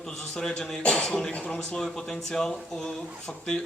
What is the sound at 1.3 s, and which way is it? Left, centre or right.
Speech, left.